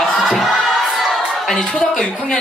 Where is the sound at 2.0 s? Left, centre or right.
Left.